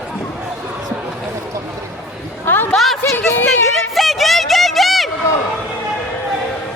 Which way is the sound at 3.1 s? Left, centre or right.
Left.